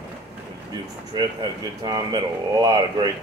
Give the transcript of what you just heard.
It was a beautiful trip. Had a good time. Met a lot of great